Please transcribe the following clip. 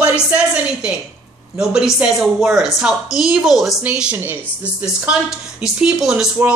Nobody says anything. Nobody says a word. It's how evil this nation is. These people in this world.